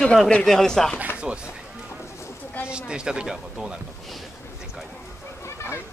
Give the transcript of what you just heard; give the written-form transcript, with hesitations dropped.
感あふれる前半でした。そうですね。失点した時はどうなるかと思って展開。